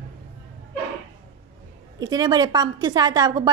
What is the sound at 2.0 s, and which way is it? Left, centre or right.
A woman's voice, centre.